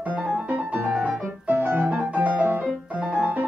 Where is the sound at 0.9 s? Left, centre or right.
Right.